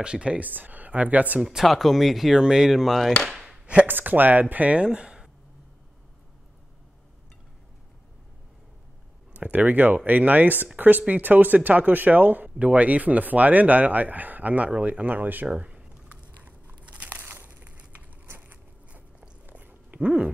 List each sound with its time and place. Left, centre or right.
0.0 s speech: right
0.5 s speech: right
1.4 s speech: centre
1.7 s speech: centre
3.3 s a sound: centre
3.8 s speech: right; by 5.3 s centre
9.3 s speech: right
15.4 s a sound: right
16.4 s biting: right
17.2 s crumpling: right
18.2 s biting: right
18.9 s biting: right